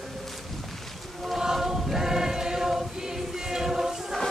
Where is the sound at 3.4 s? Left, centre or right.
Centre.